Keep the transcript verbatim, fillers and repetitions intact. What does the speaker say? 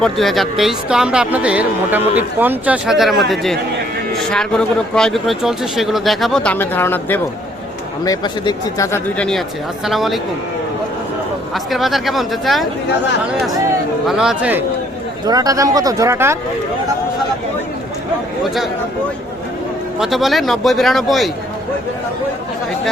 দুই হাজার তেইশ। তো আমরা আপনাদের মোটামুটি পঞ্চাশ হাজারের মধ্যে যে সার গরুগুলো ক্রয় বিক্রয় চলছে সেগুলো দেখাবো, দামের ধারণা দেব। আমরা এপাশে দেখছি চাচা দুইটা নিয়ে আছে। আসসালামু আলাইকুম, আজকের বাজার কেমন চাচা? ভালো আছে। জোড়াটা দাম কত? জোড়াটার কত বলে? নব্বই বিরানব্বই। এটা।